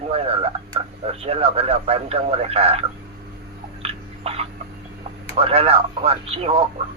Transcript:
หน่วยนั่นล่ะเขียนแล้วก็แล้วไปมันจังบ่ได้ค่า หมดแล้วหมด46